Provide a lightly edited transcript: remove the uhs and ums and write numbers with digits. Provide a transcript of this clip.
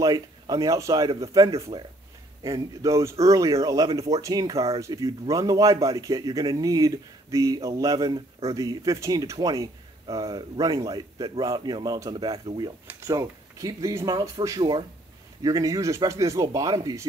Light on the outside of the fender flare. And those earlier 11 to 14 cars, if you run the Widebody kit, you're going to need the 11 or the 15 to 20 running light that mounts on the back of the wheel. So keep these mounts for sure. You're going to use especially this little bottom piece.